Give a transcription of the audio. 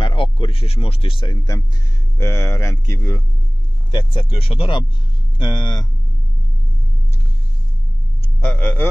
Már akkor is és most is szerintem rendkívül tetszetős a darab.